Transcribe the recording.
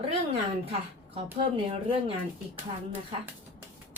เรื่องงานค่ะ ขอเพิ่มในเรื่องงานอีกครั้งนะคะ